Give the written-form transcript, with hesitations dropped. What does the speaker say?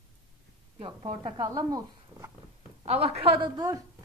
Yok, portakalla muz. Avokado dur.